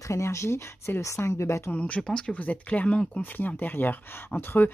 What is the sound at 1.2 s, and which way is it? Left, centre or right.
Speech, left.